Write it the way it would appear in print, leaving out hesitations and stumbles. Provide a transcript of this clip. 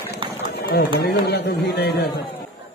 Oh, balik lang kong hinay dyan.